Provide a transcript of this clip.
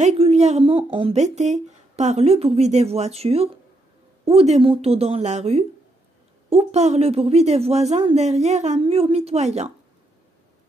Régulièrement embêté par le bruit des voitures ou des motos dans la rue, ou par le bruit des voisins derrière un mur mitoyen.